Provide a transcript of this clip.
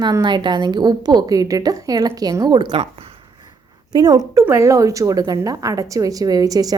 നന്നായിട്ടാണെങ്കിൽ ഉപ്പുമൊക്കെ ഇട്ടിട്ട് ഇളക്കി അങ്ങ് കൊടുക്കണം. പിന്നെ ഒട്ടും വെള്ളം ഒഴിച്ച് കൊടുക്കണ്ട, അടച്ച് വെച്ച് വേവിച്ച്.